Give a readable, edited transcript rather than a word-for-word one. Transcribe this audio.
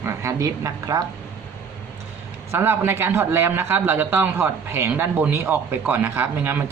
ฮาร์ดดิสก์นะครับ สำหรับในการถอดแรมนะครับ เราจะต้องถอดแผงด้านบนนี้ออกไปก่อนนะครับ ไม่งั้นมัน